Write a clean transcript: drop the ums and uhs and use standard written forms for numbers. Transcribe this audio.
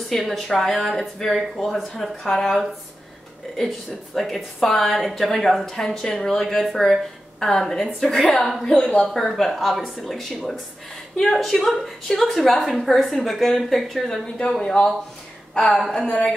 See it in the try on. It's very cool, has a ton of cutouts. It's fun. It definitely draws attention. Really good for an Instagram. Really love her, but obviously like she looks, you know, she looks rough in person, but good in pictures. I mean, don't we all? And then I